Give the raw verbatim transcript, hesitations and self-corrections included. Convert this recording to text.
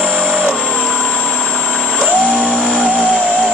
(no speech)